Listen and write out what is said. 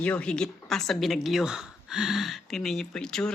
Higit pa sa binagyo. Tingnan niyo po itsura.